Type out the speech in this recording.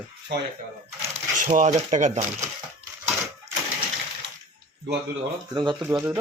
6,000 টাকা দাম। 6000 টাকার দাম। দু হাত দুটো ধরো। কিরকম ধরতো দু হাতে দুটো।